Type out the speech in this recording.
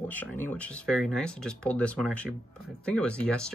Shiny, which is very nice. I just pulled this one actually, I think it was yesterday.